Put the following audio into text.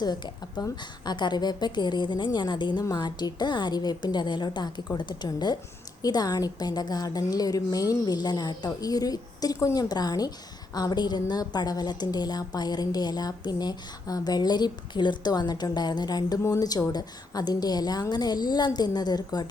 ഒക്കെ. അപ്പം ആ കറിവേപ്പ് കയറിയതിനെ ഞാൻ അതിൽ നിന്ന് മാറ്റിയിട്ട് ആര്യവേപ്പിന്റെ അതിലോട്ടാക്കി കൊടുത്തിട്ടുണ്ട്. ഇതാണിപ്പോൾ എന്റെ ഗാർഡനിലെ ഒരു മെയിൻ വില്ലനാട്ടോ. ഈ ഒരു ഇത്തിരി കുഞ്ഞൻ പ്രാണി അവിടെ ഇരുന്ന് പടവലത്തിന്റെ ഇല, പയറിന്റെ ഇല, പിന്നെ വെള്ളരി കിളിർത്ത് വന്നിട്ടുണ്ടായിരുന്നു 2-3 ചോട്, അതിന്റെ ഇല, അങ്ങനെ എല്ലാം തിന്ന് തീർക്കും കേട്ടോ.